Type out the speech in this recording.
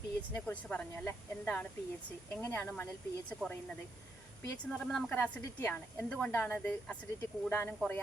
pHനെ കുറിച്ച് പറഞ്ഞു അല്ലേ? എന്താണ് pH, എങ്ങനെയാണ് മണ്ണിൽ pH കുറയുന്നത്? pH എന്ന് പറയുമ്പോൾ നമുക്കൊരു അസിഡിറ്റിയാണ്. എന്തുകൊണ്ടാണത് അസിഡിറ്റി കൂടാനും കുറയാനും?